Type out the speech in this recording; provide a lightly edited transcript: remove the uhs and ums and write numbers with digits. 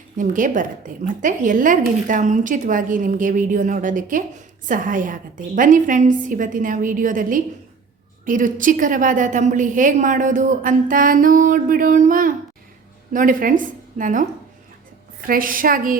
ನಿಮಗೆ ಬರುತ್ತೆ ಮತ್ತು ಎಲ್ಲರಿಗಿಂತ ಮುಂಚಿತವಾಗಿ ನಿಮಗೆ ವಿಡಿಯೋ ನೋಡೋದಕ್ಕೆ ಸಹಾಯ ಆಗುತ್ತೆ. ಬನ್ನಿ ಫ್ರೆಂಡ್ಸ್, ಇವತ್ತಿನ ವಿಡಿಯೋದಲ್ಲಿ ಈ ರುಚಿಕರವಾದ ತಂಬುಳಿ ಹೇಗೆ ಮಾಡೋದು ಅಂತ ನೋಡಿಬಿಡೋಣವಾ. ನೋಡಿ ಫ್ರೆಂಡ್ಸ್, ನಾನು ಫ್ರೆಶ್ ಆಗಿ.